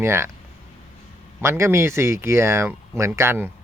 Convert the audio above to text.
เนี่ย มันก็มี 4 เกียร์เหมือนกัน